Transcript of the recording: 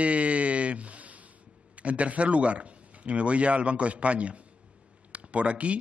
En tercer lugar, y me voy ya al Banco de España, por aquí.